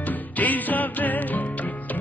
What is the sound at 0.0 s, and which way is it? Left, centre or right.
Music, left.